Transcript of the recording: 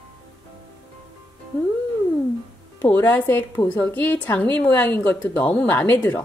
보라색 보석이 장미 모양인 것도 너무 마음에 들어.